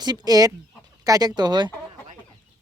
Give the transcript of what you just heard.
11 ไก่จักโตเฮ้ย